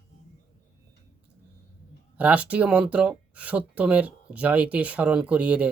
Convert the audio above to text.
রাষ্ট্রীয় মন্ত্র সত্যমের জয়তে স্মরণ করিয়ে দেয়।